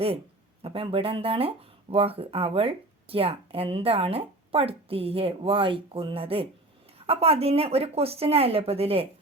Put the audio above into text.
അപ്പം ഇവിടെ എന്താണ്? വഹ് അവൾ, ക്യ എന്താണ്, പഠ്തി ഹെ വായിക്കുന്നത്. അപ്പോൾ അതിനെ ഒരു ക്വസ്റ്റ്യൻ ആയല്ലോ അപ്പോൾ ഇതിലെ.